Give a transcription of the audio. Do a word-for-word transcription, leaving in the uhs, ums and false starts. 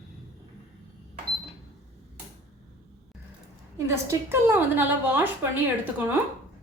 இந்த ஸ்டிக்கெல்லாம் வந்து நல்லா வாஷ் பண்ணி எடுத்துக்கணும்.